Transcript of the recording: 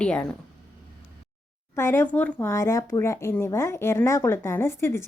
ആണ്. പരവൂർ, വാരാപ്പുഴ എന്നിവ എറണാകുളത്താണ് സ്ഥിതി.